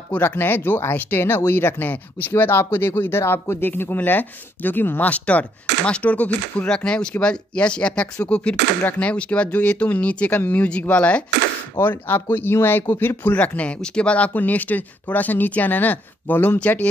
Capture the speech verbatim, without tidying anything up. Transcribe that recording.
आपको रखना है, जो हाईएस्ट है ना वही रखना है। उसके बाद आपको देखो इधर आपको देखने को मिला है जो कि मास्टर, मास्टर को फिर फुल रखना है। उसके बाद S F x को फिर फुल रखना है। उसके बाद जो ये तो नीचे का म्यूजिक वाला है और आपको यू आई को फिर फुल रखना है। उसके बाद आपको नेक्स्ट थोड़ा सा नीचे आना है ना, वॉल्यूम चैट।